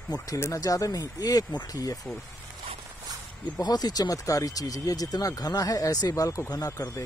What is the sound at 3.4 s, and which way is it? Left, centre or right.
A woman's voice, left.